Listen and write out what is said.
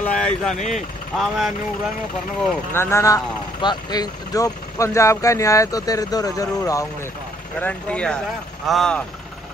ऐसा नहीं हाँ मैं न्यू रंग फरन को। ना ना ना, जो पंजाब का नहीं आए तो तेरे दौरे जरूर आऊंगे, गारंटी है। हाँ।